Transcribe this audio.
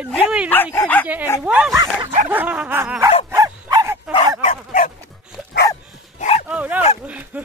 Really, really couldn't get any worse. Oh no!